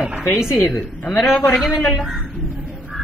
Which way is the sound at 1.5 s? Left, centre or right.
Centre.